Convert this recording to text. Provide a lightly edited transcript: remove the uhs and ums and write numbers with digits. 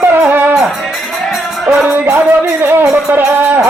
ఓరి గాదేవి మేడంబరా.